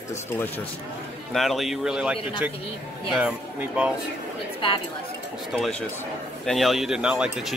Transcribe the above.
It's delicious. Natalie, you really like the chicken, the meatballs? It's fabulous. It's delicious. Danielle, you did not like the cheese.